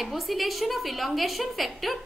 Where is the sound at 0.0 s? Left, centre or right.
Centre.